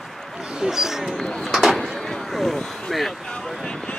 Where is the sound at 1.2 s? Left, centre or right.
Centre.